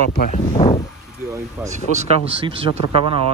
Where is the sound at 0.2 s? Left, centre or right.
Centre.